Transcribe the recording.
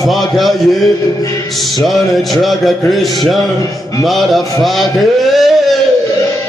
Motherfucker, yeah. Sonny Trucker Christian, motherfucker.